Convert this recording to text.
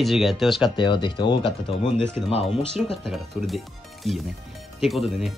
ジーがやってほしかったよって人多かったと思うんですけど、まあ面白かったからそれでいいよね。ってことでね。